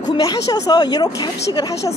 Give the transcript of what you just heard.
구매하셔서 이렇게 합식을 하셔서.